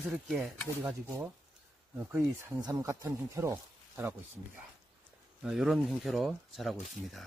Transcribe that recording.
스럽게 내려가지고 거의 산삼 같은 형태로 자라고 있습니다. 이런 형태로 자라고 있습니다.